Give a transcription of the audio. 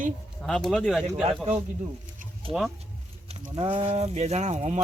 હા, બોલો દેવાજી. એક વાત કહું કીધું. કો. મને બે જણા હોમ.